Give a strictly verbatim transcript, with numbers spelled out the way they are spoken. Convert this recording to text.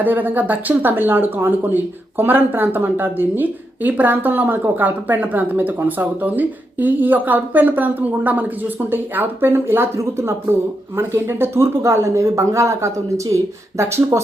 అదేవిధంగా దక్షిణ తమిళనాడుకు ఆనుకుని కొమరన్ ప్రాంతం అంటారు దీన్ని. ఈ ప్రాంతంలో మనకు ఒక అల్పపీడన ప్రాంతం అయితే కొనసాగుతోంది. ఈ ఈ యొక్క అల్పపీడన ప్రాంతం గుండా మనకి చూసుకుంటే, ఈ అల్పపీడనం ఇలా తిరుగుతున్నప్పుడు మనకి ఏంటంటే తూర్పు గాలులు అనేవి బంగాళాఖాతం నుంచి దక్షిణ కోస్తా.